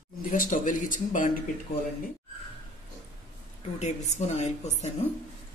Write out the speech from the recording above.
ముందుగా స్టవ్ వెలిగించుకుని బాండి పెట్టుకోవాలండి. 2 table spoon oil పోస్తాను.